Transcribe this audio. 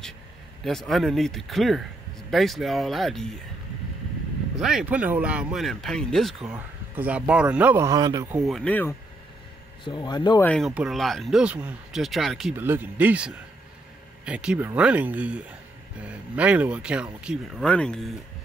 That's underneath the clear. It's basically all I did. Cause I ain't putting a whole lot of money in painting this car. Cause I bought another Honda Accord now. So I know I ain't gonna put a lot in this one. Just try to keep it looking decent and keep it running good. Mainly what count will keep it running good.